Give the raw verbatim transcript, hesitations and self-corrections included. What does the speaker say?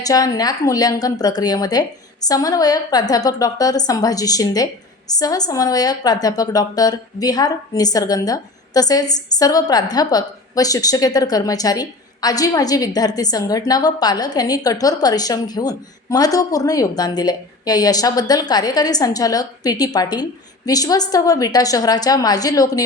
च्या नॅक मूल्यांकन प्रक्रियेमध्ये समन्वयक प्राध्यापक डॉक्टर संभाजी शिंदे, सहसमन्वयक प्राध्यापक डॉक्टर विहार निसर्गंध तसेच सर्व प्राध्यापक व शिक्षकेतर कर्मचारी, आजी माजी विद्यार्थी संघटना व पालक यांनी कठोर परिश्रम घेऊन महत्त्वपूर्ण योगदान दिले. या यशाबद्दल कार्यकारी संचालक पी टी पाटील, विश्वस्त व विटा शहराच्या माजी लोकनियुक्त.